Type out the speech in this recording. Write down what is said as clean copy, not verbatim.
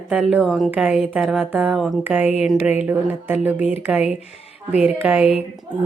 నెత్తళ్ళు వంకాయ, తర్వాత వంకాయ ఎండ్రాయిలు, నెత్తళ్ళు బీరకాయ.